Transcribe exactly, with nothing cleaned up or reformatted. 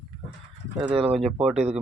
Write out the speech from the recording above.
இதில் கொஞ்சம் போட்டு இதுக்கு.